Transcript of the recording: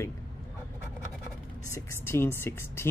16, 16.